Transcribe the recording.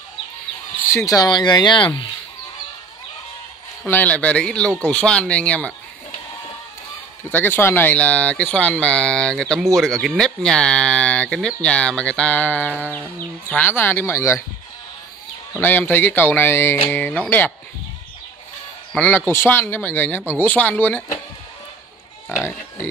Xin chào mọi người nhá. Hôm nay lại về được ít lô cầu xoan đây anh em ạ. Thực ra cái xoan này là cái xoan mà người ta mua được ở cái nếp nhà mà người ta phá ra đi mọi người. Hôm nay em thấy cái cầu này nó cũng đẹp. Mà nó là cầu xoan nhé mọi người nhé, bằng gỗ xoan luôn đấy. Đấy.